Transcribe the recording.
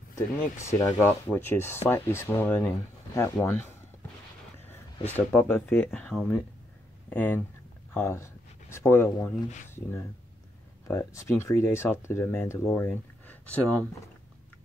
The next set I got, which is slightly smaller than that one, is the Boba Fett helmet, and spoiler warnings, you know, but it's been 3 days after the Mandalorian, so.